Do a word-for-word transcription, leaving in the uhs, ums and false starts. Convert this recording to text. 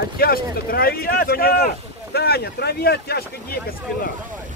Оттяжку-то травите кто-нибудь. Таня, трави оттяжку, Гека спина.